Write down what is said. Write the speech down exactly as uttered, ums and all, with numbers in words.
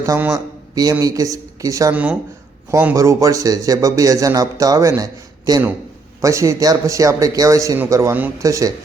પ્રથમ PM e કિસાનનું form ભરવું પડશે, જે બબ્બે હજારના હપ્તા આવે ને તેનું. પછી ત્યાર પછી આપણે કેવાયસીનું કરવાનું થશે.